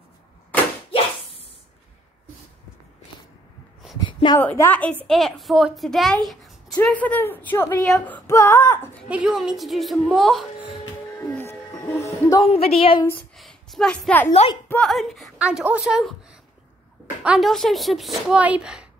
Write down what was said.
Yes! Now that is it for today. Sorry for the short video, but if you want me to do some more long videos, smash that like button and also subscribe.